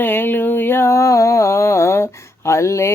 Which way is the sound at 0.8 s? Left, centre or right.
Left.